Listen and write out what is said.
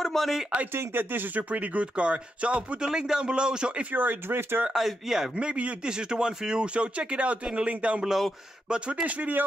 For the money, I think that this is a pretty good car. So I'll put the link down below. So if you're a drifter, maybe this is the one for you. So check it out in the link down below. But for this video,